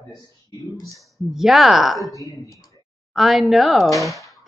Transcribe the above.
Cubes? Yeah. That's a D&D thing. I know.